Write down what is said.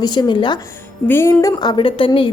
ആവശ്യമില്ല. വീണ്ടും അവിടെ തന്നെ.